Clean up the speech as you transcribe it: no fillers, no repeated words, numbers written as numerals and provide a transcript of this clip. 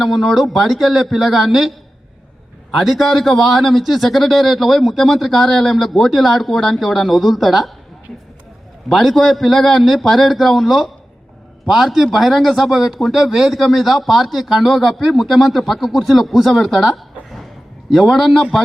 ఉన్నోడు బడికెళ్ళే పిల్లగాన్ని అధికారిక వాహనం ఇచ్చి సెక్రటేరియట్లో పోయి ముఖ్యమంత్రి కార్యాలయంలో గోటీలు ఆడుకోవడానికి ఎవడన్నా వదులుతాడా? బడికోయే పిల్లగాన్ని పరేడ్ గ్రౌండ్లో పార్టీ బహిరంగ సభ పెట్టుకుంటే వేదిక మీద పార్టీ కండువ కప్పి ముఖ్యమంత్రి పక్క కుర్చీలో కూర్చోబెడతాడా? ఎవడన్నా?